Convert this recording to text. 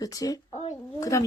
그치? 그 다음에.